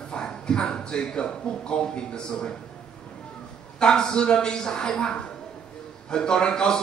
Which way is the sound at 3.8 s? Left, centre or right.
Centre.